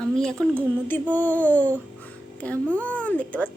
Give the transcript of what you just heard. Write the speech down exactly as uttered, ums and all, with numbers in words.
আমি এখন ঘুমু দিব। কেমন দেখতে পাচ্ছ?